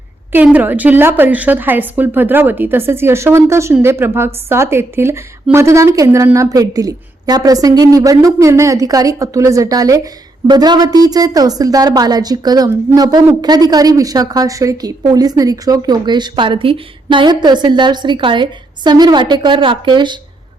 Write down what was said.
केंद्र, जिल्हा परिषद हायस्कूल भद्रावती तसेच यशवंत शिंदे प्रभाग 7 येथील मतदान केंद्रांना भेट दिली. या प्रसंगी निवडणूक निर्णय अधिकारी अतुल जटाले, भद्रावतीचे तहसीलदार बालाजी कदम, नप मुख्याधिकारी विशाखा शेळकी, पोलीस निरीक्षक योगेश पारधी, नायब तहसीलदार श्री काळे, समीर वाटेकर, राकेश.